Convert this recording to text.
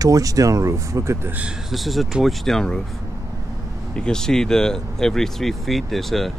Torchdown roof. Look at this. This is a torch down roof. You can see the every 3 feet there's a